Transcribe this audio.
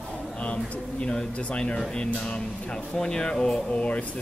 designer in California, or if